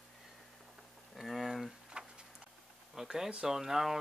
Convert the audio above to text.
And okay, so now